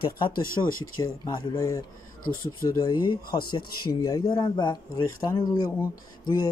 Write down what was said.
دقت داشته باشید که محلولای رسوب زدایی خاصیت شیمیایی دارن و ریختن روی اون روی.